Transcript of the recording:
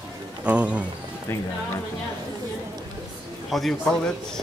Oh, I think that. How do you call it?